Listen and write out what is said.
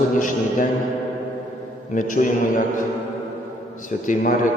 Сьогоднішній день ми чуємо, як святий Марек.